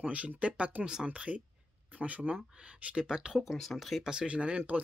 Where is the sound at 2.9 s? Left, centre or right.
Right.